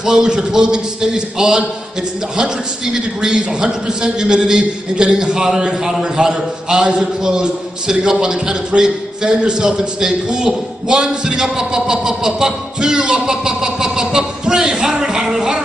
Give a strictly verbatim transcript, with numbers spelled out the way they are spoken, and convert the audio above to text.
Closed, your clothing stays on. It's a hundred steamy degrees, a hundred percent humidity, and getting hotter and hotter and hotter. Eyes are closed, sitting up on the count of three. Fan yourself and stay cool. One, sitting up, up, up, up, up, up, up. Two, up, up, up, up, up, up, up. Three, hotter and hotter and hotter.